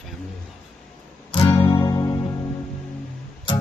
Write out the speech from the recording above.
Family love.